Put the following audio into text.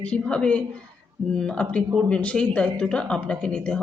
কীভাবে আপনি করবেন সেই দায়িত্বটা আপনাকে নিতে হবে।